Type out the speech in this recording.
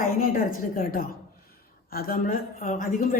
ഫൈനായിട്ട് അരച്ചെടുക്കുക കേട്ടോ. അത് നമ്മൾ അധികം.